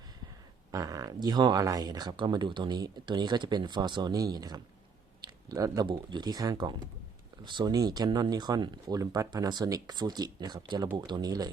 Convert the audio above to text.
ยี่ห้ออะไรนะครับ ก็มาดูตรงนี้ ตัวนี้ก็จะเป็น for Sony นะครับ แล้วระบุอยู่ที่ข้างกล่อง Sony Canon Nikon Olympus Panasonic Fuji นะครับ จะระบุตรงนี้เลย